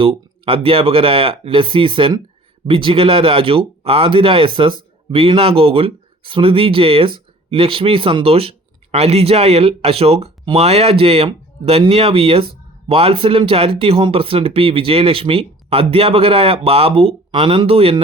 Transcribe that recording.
അധ്യാപകരായ ലസീസൻ, Bijikala Raju, Athira SS, Veena Gokul, Smriti JS, Lakshmi Santhosh, Alija L Ashok, Maya JM, Dhanya VS, Vatsalyam charity home president P Vijayalakshmi, അധ്യാപകരായ Babu, Ananthu N.